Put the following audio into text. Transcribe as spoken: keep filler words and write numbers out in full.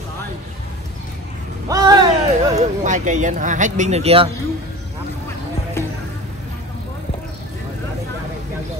Mai kỳ vậy anh hết pin rồi kìa.